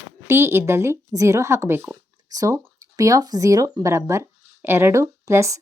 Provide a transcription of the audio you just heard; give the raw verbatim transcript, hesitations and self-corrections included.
T ಇದ್ದಲ್ಲಿ zero ಹಾಕಬೇಕು. So P of zero ಬರಬ್ಬರ್ ಎರಡು ಪ್ಲಸ್.